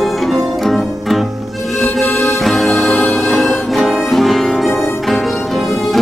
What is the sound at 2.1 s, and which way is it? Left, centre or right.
Music, left.